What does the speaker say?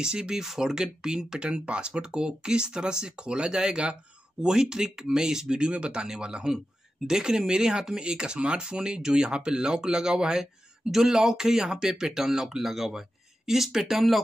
किसी भी forget pin pattern password को किस तरह से खोला जाएगा वही ट्रिक मैं इस वीडियो में बताने वाला हूं। देख रहे मेरे हाथ में एक स्मार्टफोन है जो यहाँ पे लॉक लगा हुआ है, जो लॉक है यहाँ पे पैटर्न लॉक लगा हुआ है। इस पैटर्न लॉक।